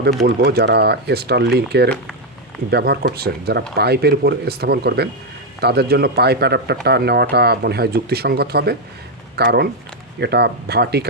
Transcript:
বলবো, যারা স্টারলিংকের ব্যবহার করছেন, যারা পাইপের উপর স্থাপন করবেন, তাদের জন্য পাইপ অ্যাডাপ্টারটা নেওয়াটা মনে হয় যুক্তিসঙ্গত হবে, কারণ এটা ভার্টিক্যাল।